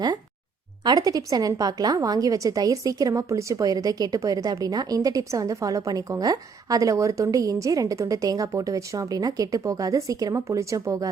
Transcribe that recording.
அடுத்த டிப்ஸ் என்னென்னு பார்க்கலாம். வாங்கி வச்ச தயிர் சீக்கிரமாக புளிச்சு போயிடுது, கெட்டு போயிடுது அப்படின்னா இந்த டிப்ஸை வந்து ஃபாலோ பண்ணிக்கோங்க. அதில் ஒரு துண்டு இஞ்சி, 2 துண்டு தேங்காய் போட்டு வச்சிட்டோம் அப்படின்னா கெட்டு போகாது, சீக்கிரமாக புளிச்சும் போகாது.